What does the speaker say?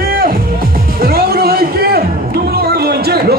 Dan gaon we nog ein kier. Doon we nog ein rondje. Nog